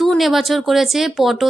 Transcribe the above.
এবছর করেছে।